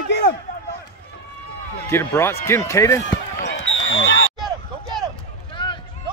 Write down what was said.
Get him! Get him, Bronx. Get him, Caden. Get him! Go get him!